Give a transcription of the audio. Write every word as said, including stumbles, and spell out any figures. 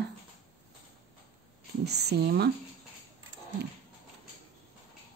Aqui em cima.